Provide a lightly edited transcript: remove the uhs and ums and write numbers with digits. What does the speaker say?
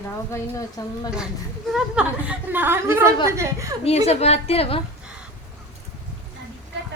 ಆವಾಗ ಇನ್ನೂ ಚಂದ ಕಾಣ್ತದೆ. ನೀ ಸ್ವಲ್ಪ ಹತ್ತಿರ ಬಾ.